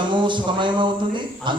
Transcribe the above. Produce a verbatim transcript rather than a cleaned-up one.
సుఖమయమవుతుంది.